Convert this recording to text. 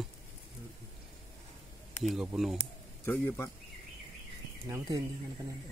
Nyoe ka peunoh. Cok ié, Pak. Nah, betul ni, mana panen.